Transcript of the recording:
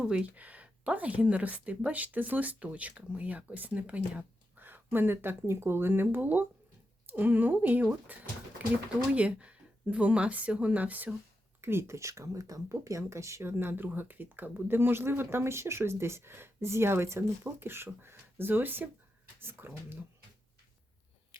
Новий пагін росте, бачите, з листочками якось непонятно. У мене так ніколи не було. Ну і от квітує двома всього-навсього квіточками. Там пуп'янка ще одна, друга квітка буде. Можливо, там іще щось десь з'явиться, ну поки що зовсім скромно.